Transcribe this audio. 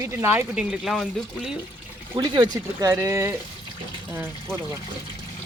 வீட்டு நாய்க்குட்டிங்களுக்கெல்லாம் வந்து குளிக்க வச்சிட்டு இருக்காரு. போதும் வா.